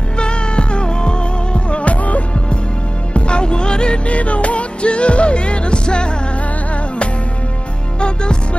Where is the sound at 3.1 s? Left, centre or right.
Left.